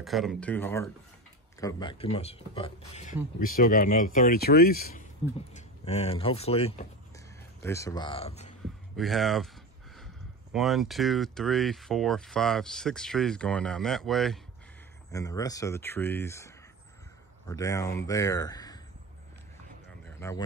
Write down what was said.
I cut them too hard, cut them back too much, but we still got another 30 trees and hopefully they survive. We have 1, 2, 3, 4, 5, 6 trees going down that way, and the rest of the trees are down there. And I went.